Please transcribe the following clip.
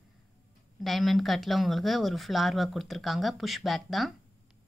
Diamond கட்டில் உங்களுக்கு ஒரு ஃப்ளார் ஒர்க் கொடுத்துருக்காங்க. புஷ் பேக் தான்.